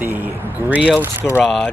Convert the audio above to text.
The Griot's Garage.